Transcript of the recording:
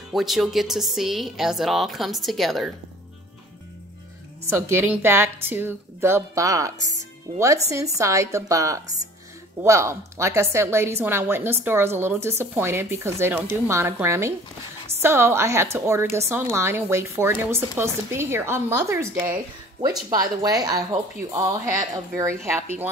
which you'll get to see as it all comes together. So getting back to the box, what's inside the box? Well, like I said, ladies, when I went in the store, I was a little disappointed because they don't do monogramming. So I had to order this online and wait for it. And it was supposed to be here on Mother's Day, which, by the way, I hope you all had a very happy one.